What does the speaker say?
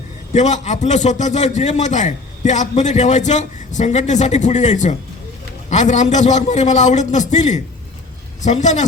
तेव्हा आपलं स्वतःचं जे मत आहे ते आतमध्ये ठेवायचं, संघटनेसाठी पुढे यायचं. आज रामदास वाघमारे मला आवडत नसतील, समजा.